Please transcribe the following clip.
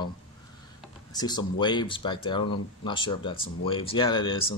I see some waves back there. I don't know, I'm not sure if that's some waves. Yeah, that is.